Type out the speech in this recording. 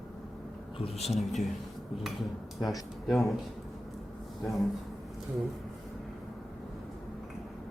Durdursana videoyu. Durdur. Ya devam et. Devam et. Tamam.